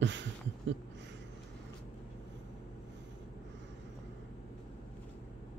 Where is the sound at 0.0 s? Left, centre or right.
Right.